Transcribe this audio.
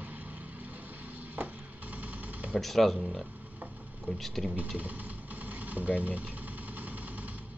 Я хочу сразу на какой-нибудь истребитель погонять.